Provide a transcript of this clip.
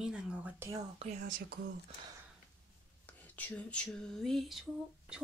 예민한 것 같아요. 그래가지고 그 주위.